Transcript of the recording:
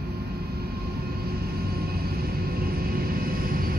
(no speech)